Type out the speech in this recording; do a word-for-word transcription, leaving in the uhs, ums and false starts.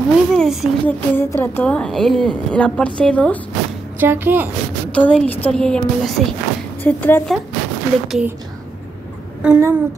Voy a decir de qué se trató el, la parte dos, ya que toda la historia ya me la sé. Se trata de que una muchacha